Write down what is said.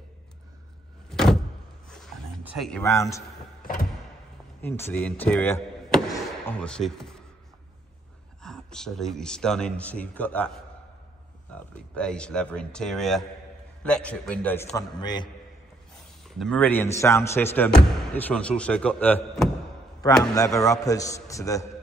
And then take you round into the interior. Obviously, absolutely stunning. So you've got that lovely beige leather interior, electric windows front and rear, the Meridian sound system. This one's also got the brown leather uppers to the